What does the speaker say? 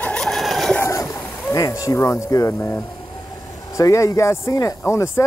Man, she runs good, man. So yeah, you guys seen it on the